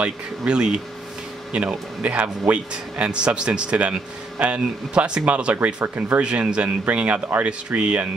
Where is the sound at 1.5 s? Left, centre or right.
Right.